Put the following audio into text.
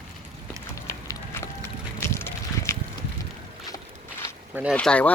ไม่แน่ใจว่า